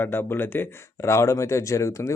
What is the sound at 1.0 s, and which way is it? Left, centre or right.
Speech, left.